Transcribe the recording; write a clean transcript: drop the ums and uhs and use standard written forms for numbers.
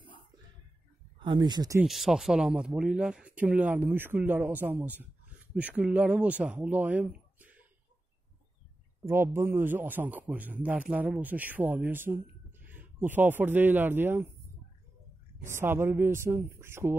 Hamisha tinch, sog' salomat bo'linglar. Kimlarning mushkullari oson bo'lsin. Mushkullari bo'lsa, Xudoyim Robbim o'zi oson qilib qo'ysin. Dardlari bo'lsa shifo bersin. Musofirdagilarni ham sabr bersin, kuch-quvvat.